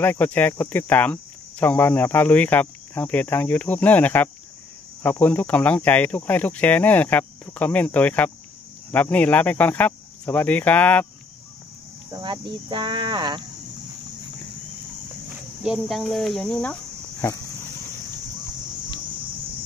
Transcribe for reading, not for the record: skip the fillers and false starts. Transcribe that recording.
ไลค์กดแชร์กดติดตามช่องบ่าวเหนือพาลุยครับทางเพจทาง YouTube เนอร์นะครับ ขอบคุณทุกกำลังใจทุกไลค์ทุกแชร์เนอร์นะครับทุกคอมเมนต์ตัวครับ รับนี่ลาไปก่อนครับ สวัสดีครับ สวัสดีจ้า เย็นจังเลยอยู่นี่เนาะ ครับ